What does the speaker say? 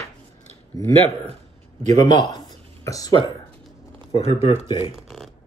Never give a moth a sweater for her birthday.